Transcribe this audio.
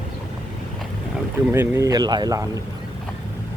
ครับ อยู่เมนนี้เห็นหลายร้าน